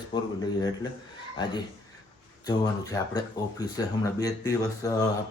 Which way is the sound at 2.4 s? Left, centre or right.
Centre.